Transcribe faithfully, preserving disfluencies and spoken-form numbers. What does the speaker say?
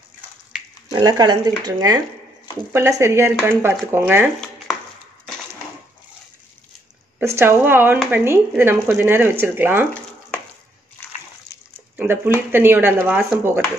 நல்லா கலந்து விட்டுருங்க. உப்பெல்லாம் சரியாக இருக்கான்னு பார்த்துக்கோங்க. இப்போ ஸ்டவ்வை ஆன் பண்ணி இதை நம்ம கொஞ்சம் நேரம் வச்சுருக்கலாம், அந்த புளி தண்ணியோட அந்த வாசம் போகிறது.